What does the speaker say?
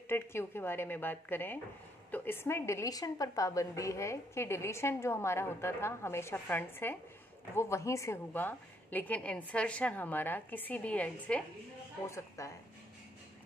Q के बारे में बात करें तो इसमें डिलीशन पर पाबंदी है कि डिलीशन जो हमारा होता था हमेशा फ्रंट से, वो वहीं से होगा, लेकिन इंसर्शन हमारा किसी भी एंड से हो सकता है।